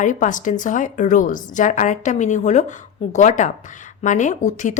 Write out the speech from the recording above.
Past টেন্সে হয় রোজ, যার আরেকটা মিনিং হলো গট আপ, মানে উত্থিত।